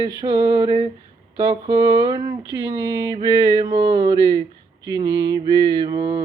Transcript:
সরে, তখন চিনিবে মোরে, চিনিবে।